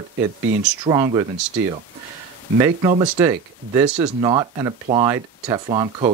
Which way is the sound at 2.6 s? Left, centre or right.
Centre.